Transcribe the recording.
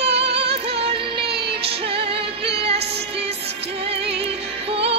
Mother Nature bless this day.